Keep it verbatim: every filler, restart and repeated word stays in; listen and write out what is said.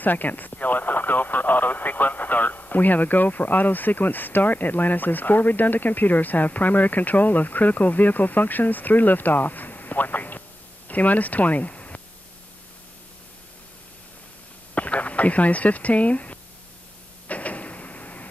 Seconds. P L S is go for auto sequence start. We have a go for auto sequence start. Atlantis' four redundant computers have primary control of critical vehicle functions through liftoff. twenty. T minus twenty. T minus fifteen.